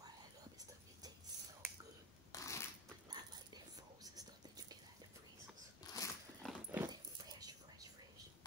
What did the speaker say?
Fried up and stuff. It tastes so good. Not like that frozen stuff that you get out the freezers. But that fresh, fresh, fresh.